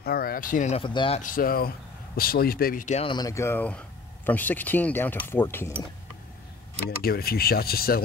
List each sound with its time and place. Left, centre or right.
0.0 s speech: left
1.2 s speech: left; by 5.7 s centre
7.0 s speech: left